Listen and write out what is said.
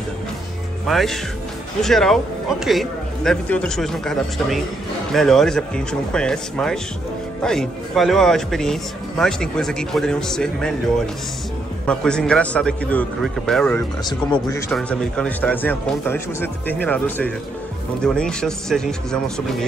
Mas, no geral, ok. Deve ter outras coisas no cardápio também melhores, é porque a gente não conhece, mas tá aí. Valeu a experiência, mas tem coisas aqui que poderiam ser melhores. Uma coisa engraçada aqui do Cracker Barrel, assim como alguns restaurantes americanos trazem a conta antes de você ter terminado, ou seja, não deu nem chance se a gente quiser uma sobremesa.